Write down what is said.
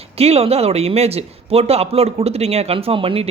கீழே வந்து அதோட இமேஜ் போட்டு அப்லோட் கொடுத்துட்டீங்க, கன்ஃபார்ம் பண்ணிட்டீங்க.